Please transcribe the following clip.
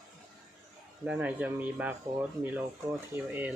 ด้านในจะมีบาร์โค้ด มีโลโก้ TOA.